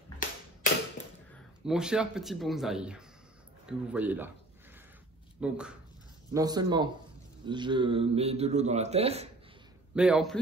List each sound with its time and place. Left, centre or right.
1.0 s a sound: left
1.7 s speech: centre
5.4 s speech: centre
9.9 s speech: centre